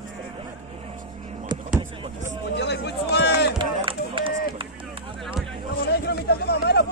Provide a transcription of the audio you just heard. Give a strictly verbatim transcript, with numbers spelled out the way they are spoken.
Dělej, pojď svoje!